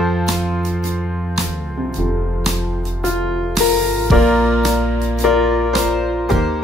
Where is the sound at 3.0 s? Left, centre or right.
Centre.